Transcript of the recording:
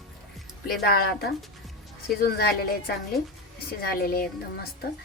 आपली डाळ आता शिजून झालेली आहे, चांगली अशी झालेली आहे एकदम मस्त.